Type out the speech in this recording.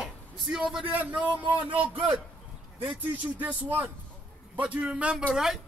You see over there, no more, no good. They teach you this one. But you remember, right?